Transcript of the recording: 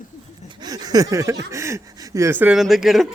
ಹೆಸ್ರೇನಂತ ಕೇಳಿದ್ರೆ.